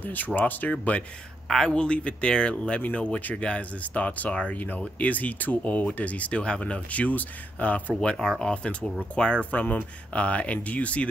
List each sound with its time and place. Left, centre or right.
0.0 s speech: left
1.5 s speech: centre